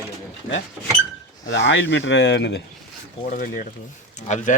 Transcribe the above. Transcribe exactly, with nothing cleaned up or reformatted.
அது oil metre என்னது? போடவே இல்லையா இடத்துல. அது.